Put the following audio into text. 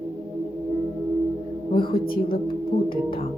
Ви хотіли б бути там.